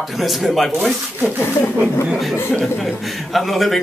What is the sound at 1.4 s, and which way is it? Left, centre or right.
Speech, left.